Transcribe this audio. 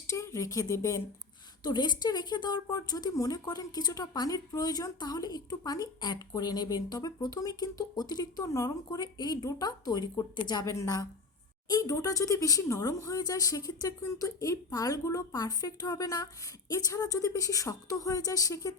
রেখে দেবেন। তো রেস্টে রেখে দেওয়ার পর যদি মনে করেন কিছুটা পানির প্রয়োজন, তাহলে একটু পানি অ্যাড করে নেবেন। তবে প্রথমে কিন্তু অতিরিক্ত নরম করে এই ডোটা তৈরি করতে যাবেন না। এই ডোটা যদি বেশি নরম হয়ে যায় সেক্ষেত্রে কিন্তু এই পার্লগুলো পারফেক্ট হবে না। এছাড়া যদি বেশি শক্ত হয়ে যায় সেক্ষেত্রে